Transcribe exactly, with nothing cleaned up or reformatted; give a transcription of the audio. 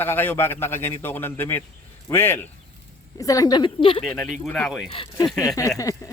Kayo bakit nakaganito ako ng damit? Well, Isa lang damit niya. hindi, naligo na ako eh.